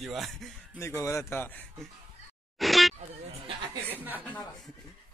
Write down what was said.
Ni ko wala tha.